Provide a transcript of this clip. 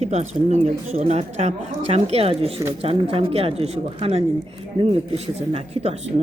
기도할 수 있는 능력 주시고 나 잠 깨워 주시고 잠 깨워 주시고 하나님 능력 주셔서 나 기도할 수 있는.